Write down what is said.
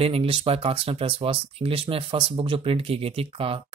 In English by Caxton Press was, English में first book जो print की गई थी।